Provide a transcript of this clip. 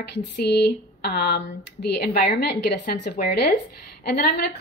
Can see the environment and get a sense of where it is. And then I'm going to